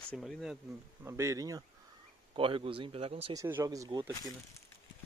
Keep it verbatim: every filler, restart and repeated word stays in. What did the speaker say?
Cima ali, né? Na beirinha, córregozinho, apesar que eu não sei se eles jogam esgoto aqui, né?